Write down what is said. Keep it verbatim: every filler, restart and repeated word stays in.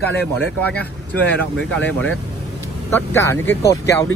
Cà lê mỏ lết các bác nhá, chưa hề động đến cà lê mỏ lết. Tất cả những cái cột kèo đinh.